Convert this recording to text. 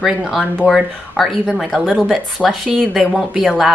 Bring on board are even like a little bit slushy, they won't be allowed.